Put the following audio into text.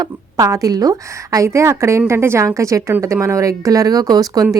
పాతిల్లు. అయితే అక్కడ ఏంటంటే జాంకాయ చెట్టు ఉంటుంది, మనం రెగ్యులర్గా కోసుకొని.